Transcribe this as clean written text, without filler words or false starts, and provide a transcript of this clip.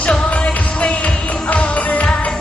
Joy way of life.